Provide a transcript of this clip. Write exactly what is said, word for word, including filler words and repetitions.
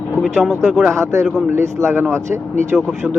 খুবই চমৎকার করে হাতে এরকম লেস লাগানো আছে, নিচেও খুব সুন্দর।